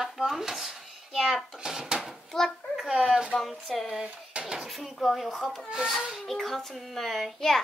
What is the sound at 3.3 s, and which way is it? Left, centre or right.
A woman's voice, centre.